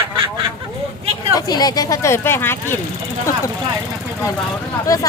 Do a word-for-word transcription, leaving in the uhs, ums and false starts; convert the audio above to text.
ไอ้สิเลยจะเจอไปหากิน คือ